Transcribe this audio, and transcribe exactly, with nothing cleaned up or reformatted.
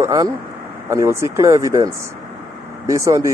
Hand and you will see clear evidence based on the